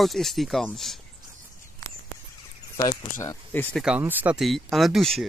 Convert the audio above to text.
Groot is die kans? 5%. Is de kans dat hij aan het douchen.